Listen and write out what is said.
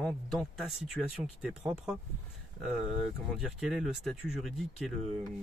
Dans ta situation qui t'est propre, comment dire, quel est le statut juridique et le